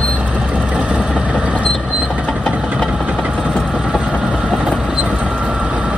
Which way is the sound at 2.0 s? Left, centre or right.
Right.